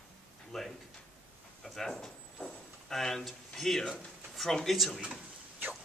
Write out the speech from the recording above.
Leg of that. And here, from Italy,